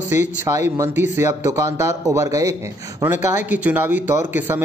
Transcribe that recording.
से छाई मंदी से अब दुकानदार उबर गए हैं। उन्होंने कहा है कि चुनावी दौर के समय।